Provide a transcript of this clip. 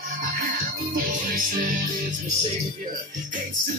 I have a voice that is my savior. Hates.